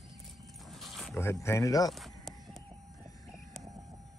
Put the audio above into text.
Go ahead and paint it up.